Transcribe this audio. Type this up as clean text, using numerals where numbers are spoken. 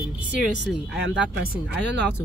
Seriously, I am that person. I don't know how to.